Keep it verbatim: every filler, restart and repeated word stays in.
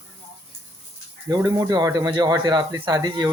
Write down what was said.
एवढी मोठी हॉटेल, म्हणजे हॉटेल आपली साधीच एवढी.